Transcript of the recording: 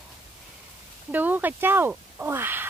ดูก่อเจ้า ว้า